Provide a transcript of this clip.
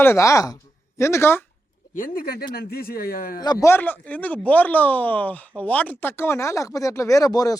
లేదా ఎందుకా? ఎందుకంటే నన్ను తీసి ఇలా బోర్లో ఎందుకు? బోర్లో వాటర్ తక్కువనా లేకపోతే ఎట్లా వేరే బోర్?